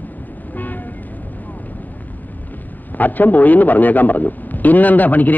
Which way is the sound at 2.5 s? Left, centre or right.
Left.